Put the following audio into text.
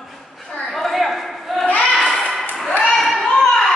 Turn. Over here. Yes! Good boy!